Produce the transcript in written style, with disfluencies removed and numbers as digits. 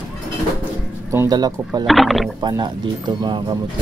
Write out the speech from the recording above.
Itong dala ko pala ano, pana dito mga kamutya.